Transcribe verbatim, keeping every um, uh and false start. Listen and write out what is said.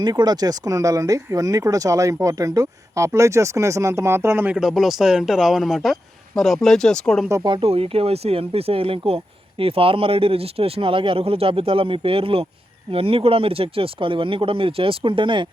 అన్నీ కూడా చేసుకుని ఉండాలండి. ఇవన్నీ కూడా చాలా ఇంపార్టెంట్. అప్లై చేసుకునేసినంత మాత్రాన మీకు డబ్బులు వస్తాయంటే రావన్నమాట. మరి అప్లై చేసుకోవడంతో పాటు eKYC, NPCI link, ఈ farmer ID registration, అలాగే అర్హుల జాబితాలో మీ పేర్లు, ఇవన్నీ కూడా మీరు చెక్ చేసుకోవాలి. ఇవన్నీ కూడా మీరు చేసుకుంటేనే.